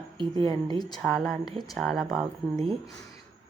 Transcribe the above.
ఇది అండి, చాలా అంటే చాలా బాగుంది.